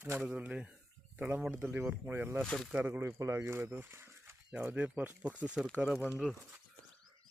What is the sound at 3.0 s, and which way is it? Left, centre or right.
Speech, right.